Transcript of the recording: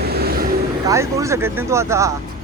काहीच बोलू शकत नाही तू आता.